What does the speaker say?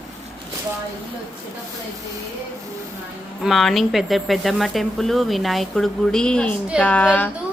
Morning పెద్దమ్మ temple, వినాయకుడి గుడి, ఇంకా.